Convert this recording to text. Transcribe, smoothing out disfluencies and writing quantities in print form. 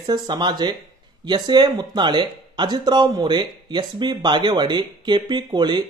SS Samaje, SA Mutnale, Ajitrao More, SB Bagewadi, KP Koli.